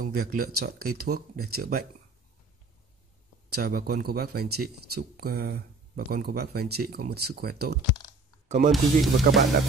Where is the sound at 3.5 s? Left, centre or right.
Right.